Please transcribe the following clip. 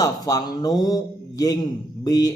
ฝั่งนู้ยิง